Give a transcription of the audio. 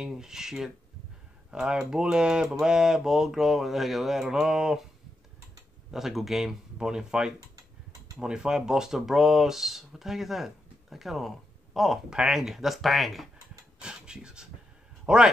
Shit. Alright, Bullet, blah, blah, Ball Grow, I don't know. That's a good game. Bonnie Fight. Bonnie Fight, Buster Bros. What the heck is that? I kind of. Oh, Pang. That's Pang. Jesus. All right.